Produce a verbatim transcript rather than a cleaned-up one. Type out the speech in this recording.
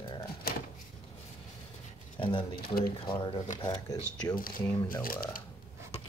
There. And then the break card of the pack is Joakim Noah.